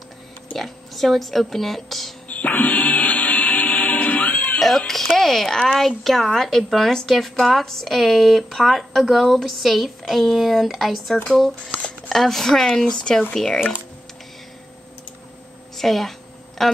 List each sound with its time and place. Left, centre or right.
0.6 s a woman's voice: centre
2.2 s music: left
4.6 s a woman's voice: centre
15.8 s a sound: centre